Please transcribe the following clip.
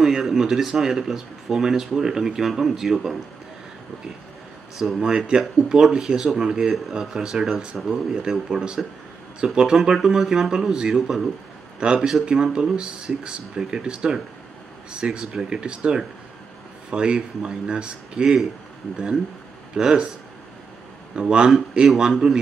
ইয়াত মই যদি চাওঁ, ইয়াতে প্লাছ 4 মাইনাছ 4, এইটো আমি কিমান পাম? 0 পাম। অ'কে, চ' মই এতিয়া ওপৰত লিখি আছোঁ, আপোনালোকে কাৰ্চাৰডাল চাব, ইয়াতে ওপৰত আছে। চ' প্ৰথম পাৰ্টটো মই কিমান পালোঁ? 0 পালোঁ। তাৰপিছত কিমান পালোঁ? 6 bracket start, 6 bracket start, 5 minus k, then plus 1, এই ওৱানটো।